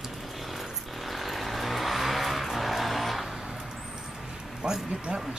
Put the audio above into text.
Why'd you get that one?